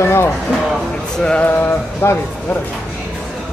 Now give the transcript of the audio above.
Don't know. It's David.